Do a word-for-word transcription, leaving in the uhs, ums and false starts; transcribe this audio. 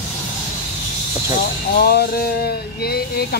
अच्छा। और ये एक।